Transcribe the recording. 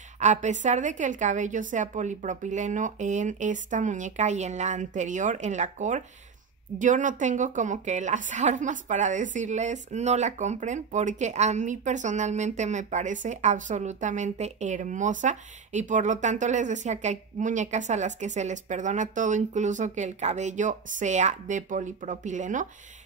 A pesar de que el cabello sea polipropileno en esta muñeca y en la anterior, en la Core, yo no tengo como que las armas para decirles no la compren, porque a mí personalmente me parece absolutamente hermosa y por lo tanto les decía que hay muñecas a las que se les perdona todo, incluso que el cabello sea de polipropileno.